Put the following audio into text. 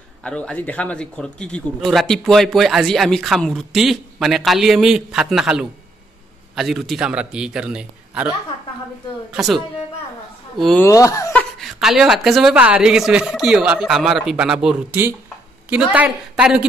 আৰু আজি দেখাম আজি ঘৰত কি কি কৰোঁ। আৰু ৰাতিপুৱাই পুৱাই আজি আমি খাম ৰুটি, মানে কালি আমি ভাত নাখালোঁ, আজি ৰুটি খাম ৰাতি সেইকাৰণে। আৰু খাইছোঁ। অ' কালি ভাত খাইছোঁ, মই পাহৰি গৈছোঁ। কি হ'ব, আমাৰ আপি বনাব ৰুটি, কিন্তু তাইৰ।